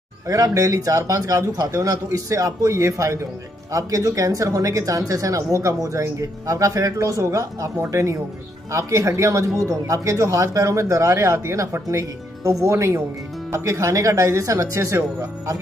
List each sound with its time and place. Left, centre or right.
0.3 s speech: right